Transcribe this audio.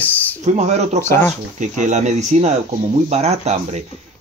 Fuimos a ver otro caso, que la medicina como muy barata, hombre.